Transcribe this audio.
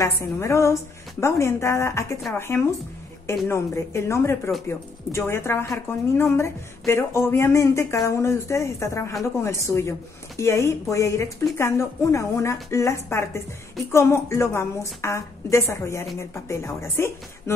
Clase número 2 va orientada a que trabajemos el nombre propio. Yo voy a trabajar con mi nombre, pero obviamente cada uno de ustedes está trabajando con el suyo. Y ahí voy a ir explicando una a una las partes y cómo lo vamos a desarrollar en el papel. Ahora sí.